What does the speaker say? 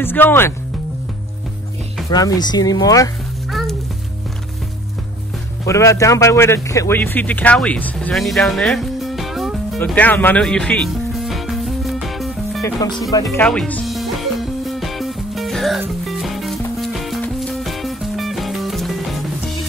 It's going. Rami, you see any more? What about down by where you feed the cowies? Is there any down there? No. Look down, Manu, at your feet. Here, come see by the cowies.